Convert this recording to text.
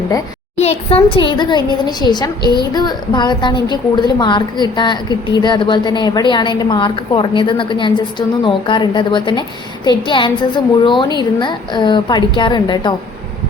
ഈ എക്സാം ചെയ്ത് കഴിഞ്ഞതിന് ശേഷം ഏത് ഭാഗത്താണ് എനിക്ക് കൂടുതൽ മാർക്ക് കിട്ടിയത്, അതുപോലെ തന്നെ എവിടെയാണ് എന്റെ മാർക്ക് കുറഞ്ഞതെന്നൊക്കെ ഞാൻ ജസ്റ്റ് ഒന്ന് നോക്കാറുണ്ട്. അതുപോലെ തന്നെ തെറ്റിയ ആൻസേഴ്സ് മുഴുവനും ഇരുന്ന് പഠിക്കാറുണ്ട് കേട്ടോ.